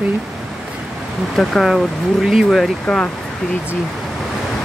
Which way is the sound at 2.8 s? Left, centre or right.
Centre.